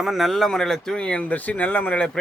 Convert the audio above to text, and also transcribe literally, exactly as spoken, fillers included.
நல்ல முறையில் தூங்கி எழுந்திரிச்சு நல்ல முறையில்.